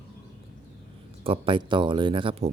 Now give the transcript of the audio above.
ก็ไปต่อเลยนะครับผม